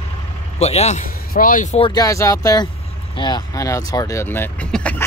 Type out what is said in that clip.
But yeah, for all you Ford guys out there, yeah, I know it's hard to admit.